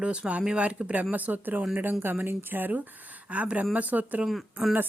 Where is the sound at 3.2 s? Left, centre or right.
Right.